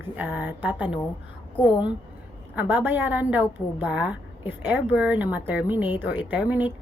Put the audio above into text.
Tatanong kung babayaran daw po ba if ever na ma-terminate or i-terminate.